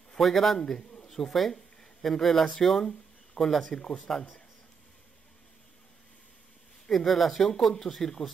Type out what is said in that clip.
Fue grande su fe en relación con las circunstancias. En relación con tus circunstancias.